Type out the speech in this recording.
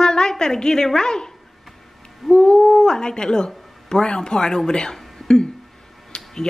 My life better get it right. Ooh, I like that little brown part over there. And